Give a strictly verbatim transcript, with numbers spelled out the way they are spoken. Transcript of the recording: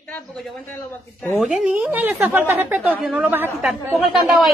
Porque yo voy a entrar y lo voy a quitar. Oye, niña, esa falta de respeto, que no lo vas a quitar. Pon el candado ahí.